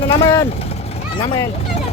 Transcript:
নামেন নামেন।